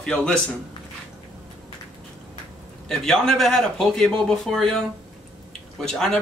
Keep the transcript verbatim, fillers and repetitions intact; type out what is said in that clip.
Yo, listen. If y'all never had a poke bowl before, yo, which I never.